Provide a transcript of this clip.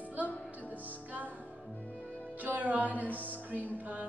Float to the sky. Joyriders scream past.